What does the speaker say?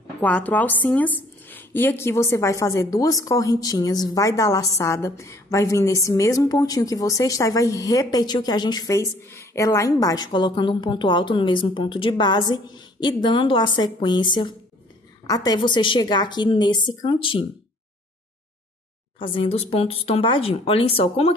4 alcinhas. E aqui você vai fazer duas correntinhas, vai dar laçada, vai vir nesse mesmo pontinho que você está e vai repetir o que a gente fez é lá embaixo, colocando um ponto alto no mesmo ponto de base e dando a sequência até você chegar aqui nesse cantinho, fazendo os pontos tombadinhos. Olhem só, como